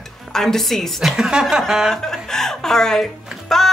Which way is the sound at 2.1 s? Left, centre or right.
Centre.